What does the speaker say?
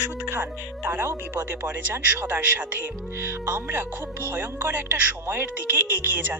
ওষুধ খান, তারাও বিপদে পড়ে যান সদার সাথে। আমরা খুব ভয়ঙ্কর একটা সময়ের দিকে এগিয়ে যাচ্ছি।